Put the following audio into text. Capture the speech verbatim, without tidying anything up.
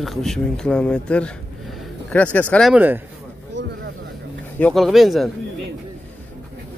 Qirq uch ming kilometr. Kraskasi qalay buni? Yoqilg'i benzin.